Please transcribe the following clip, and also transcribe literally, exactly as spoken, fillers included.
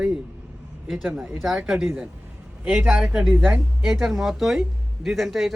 এটা না, এটা আরেকটা ডিজাইন, এটা আরেকটা ডিজাইন, এটার মতোই ডিজাইনটা এটা।